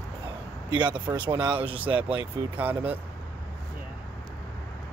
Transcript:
You got the first one out. It was just that blank food condiment. Yeah.